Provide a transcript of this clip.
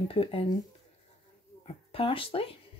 Put in our parsley.